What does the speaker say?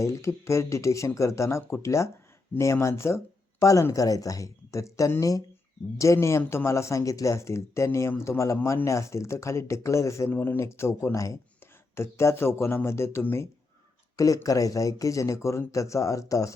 की face detection करताना कुठल्या नियमांचं पालन करायचं आहे. तर त्यांनी जे नियम तुम्हाला सांगितले असतील, त्या नियम तुम्हाला मान्य असतील तर खाली डिक्लेरेशन म्हणून एक चौकोन आहे, तर त्या चौकोनामध्ये तुम्ही क्लिक करायचं आहे की जेणेकरून त्याचा अर्थ असा.